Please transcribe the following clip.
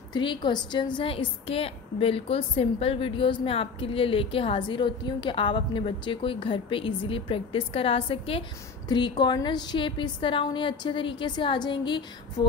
3 questions हैं इसके। बिल्कुल सिंपल वीडियोस मैं आपके लिए लेके हाजिर होती हूँ कि आप अपने बच्चे को घर पे इजीली प्रैक्टिस करा सकें। 3 कॉर्नर शेप इस तरह उन्हें अच्छे तरीके से आ जाएंगी। 4।